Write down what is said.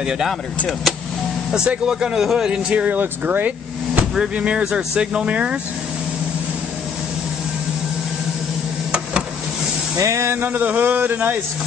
The odometer too. Let's take a look under the hood. Interior looks great. Rearview mirrors are signal mirrors. And under the hood, a nice